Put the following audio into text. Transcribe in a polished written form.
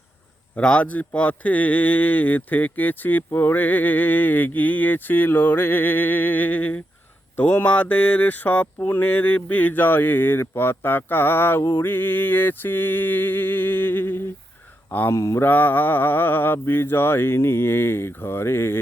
রাজপথে থেকেছি পড়ে গিয়েছি লড়ে, তোমাদের স্বপ্নের বিজয়ের পতাকা উড়িয়েছি। আমরা বিজয় নিয়ে ঘরে।